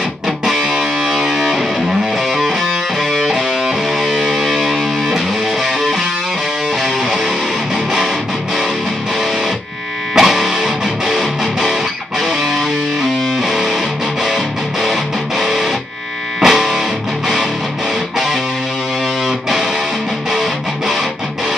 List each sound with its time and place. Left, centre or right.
0.5 s music: centre
10.1 s music: centre